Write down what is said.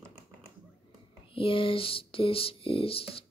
Yes, this is.